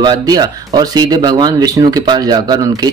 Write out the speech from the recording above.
दिया और सीधे भगवान विष्णु के पास जाकर उनके